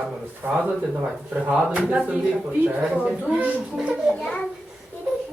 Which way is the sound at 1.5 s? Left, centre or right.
Right.